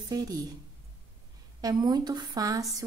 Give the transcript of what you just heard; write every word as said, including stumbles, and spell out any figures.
Preferir. É muito fácil.